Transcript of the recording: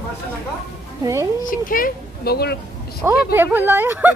네. 식혜? 먹을 식혜. 배불러요.